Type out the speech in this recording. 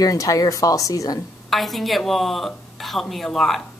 Your entire fall season. I think it will help me a lot.